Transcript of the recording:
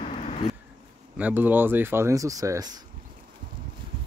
Nebulosa aí fazendo sucesso.